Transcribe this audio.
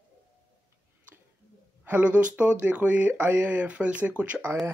Hello दोस्तों, देखो ये IIFL से कुछ आया।